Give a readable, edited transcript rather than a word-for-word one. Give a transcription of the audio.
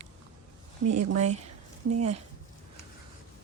มีอีกไหม นี่ไง